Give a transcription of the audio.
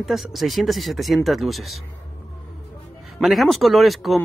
600 y 700 luces. Manejamos colores como